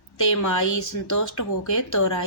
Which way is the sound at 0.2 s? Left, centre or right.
Left.